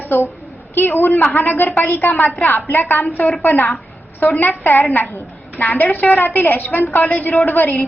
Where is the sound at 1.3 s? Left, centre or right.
Left.